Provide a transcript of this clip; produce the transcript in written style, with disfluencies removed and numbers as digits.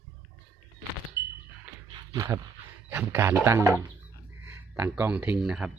นะครับทำการตั้งกล้องทิ้งนะครับ